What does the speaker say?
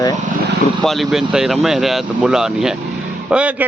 કૃપાલીબેન તઈ રમે રહ્યા તો બોલાવાની હે. ઓય કે.